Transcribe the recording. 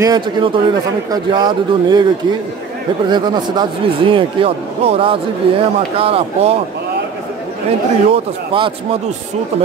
Gente aqui no torneio nessa Cadeado do Negro aqui, representando as cidades vizinhas aqui, ó, Dourados, Ivinhema, Caarapó, entre outras, Fátima do Sul também.